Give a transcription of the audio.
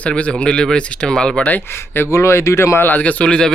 সার্ভিসে home delivery সিস্টেমে মাল পাঠাই। এগুলো এই দুইটা মাল আজকে চলে যাবে।